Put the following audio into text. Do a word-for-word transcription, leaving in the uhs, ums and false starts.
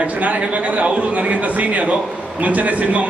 Actually ನಾನು ಹೇಳ್ಬೇಕಂದ್ರೆ ಅವರು ನನಗಿಂತ ಸೀನಿಯರು, ಮುಂಚೆನೇ ಸಿನಿಮಾ.